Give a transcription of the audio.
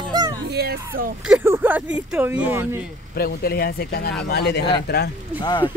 Y eso. Qué jugadito viene. Pregúntele si aceptan animales, dejar entrar. Ah.